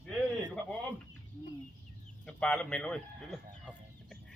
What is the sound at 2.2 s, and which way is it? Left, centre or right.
Speech, centre.